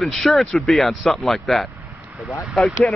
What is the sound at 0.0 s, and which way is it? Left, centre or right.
Speech, centre.